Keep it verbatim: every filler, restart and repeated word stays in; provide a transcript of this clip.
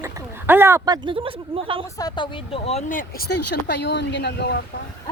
Ang lapad nito, mas mukhang Mukhang sa tawid doon, may extension pa yun, ginagawa pa.